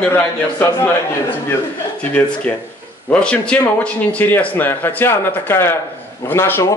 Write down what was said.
Ранее в сознании тибетские. В общем, тема очень интересная, хотя она такая в нашем